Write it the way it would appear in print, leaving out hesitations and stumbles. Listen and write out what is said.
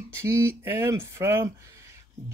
TM from